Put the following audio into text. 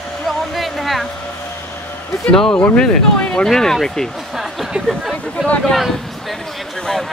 We got 1 minute and a half. No, 1 minute. 1 minute, Ricky. We can all go in and stand in the entryway.